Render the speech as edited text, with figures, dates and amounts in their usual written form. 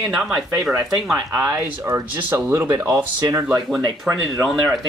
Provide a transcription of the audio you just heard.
Not my favorite. I think my eyes are just a little bit off-centered. Like when they printed it on there, I think